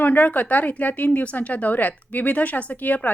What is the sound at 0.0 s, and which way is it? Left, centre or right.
Speech, left.